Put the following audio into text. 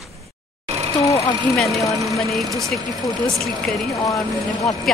तो अभी मैंने और मम्मा ने एक दूसरे की फ़ोटोज़ क्लिक करी और मैंने बहुत।